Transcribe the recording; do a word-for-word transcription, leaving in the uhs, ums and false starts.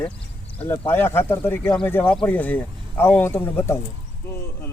એટલે પાયા ખાતર તરીકે અમે જે વાપરીએ છીએ, આવો હું તમને બતાવું. તો.